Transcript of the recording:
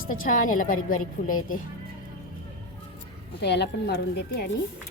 मस्त छान याला बारीक बारीक फुलं येते. आता याला पण मारून देते आणि.